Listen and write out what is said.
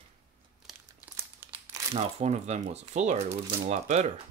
Now, if one of them was a full art, it would have been a lot better.